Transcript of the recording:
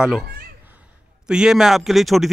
लो। तो ये मैं आपके लिए छोटी सी।